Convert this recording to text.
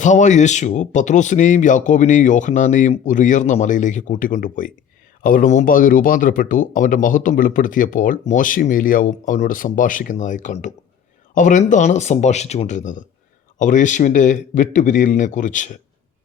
കർത്താവായ യേശു പത്രോസിനെയും യാക്കോബിനെയും യോഹന്നാനെയും ഒരു ഉയർന്ന മലയിലേക്ക് കൂട്ടിക്കൊണ്ടുപോയി. അവരുടെ മുമ്പാകെ രൂപാന്തരപ്പെട്ടു. അവന്റെ മഹത്വം വെളിപ്പെടുത്തിയപ്പോൾ മോശയും ഏലിയാവും അവനോട് സംഭാഷിക്കുന്നതായി കണ്ടു. അവർ എന്താണ് സംഭാഷിച്ചു കൊണ്ടിരുന്നത്? അവർ യേശുവിന്റെ വിട്ടുപിരിയലിനെക്കുറിച്ച്.